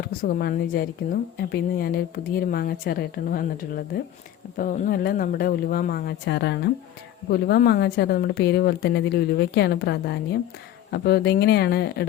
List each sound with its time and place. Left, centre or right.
0.2 s speech: left